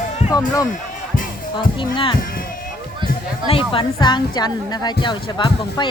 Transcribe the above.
โคมล่ม ของทีมงาน ในฝันสร้างจันทร์นะคะ เจ้าฉบับบั้งไฟ